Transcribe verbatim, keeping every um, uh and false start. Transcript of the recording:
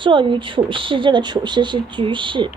作于处世，这个处世是居士。